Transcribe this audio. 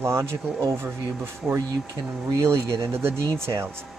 Logical overview before you can really get into the details.